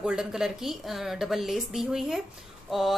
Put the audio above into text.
Golden colour की double less दी हुई है। और।